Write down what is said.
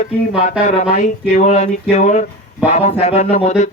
की माता रमाई केवळ आणि केवळ बाबासाहेबांना मदत.